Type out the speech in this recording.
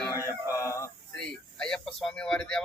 శ్రీ అయ్యప్ప స్వామి వారి.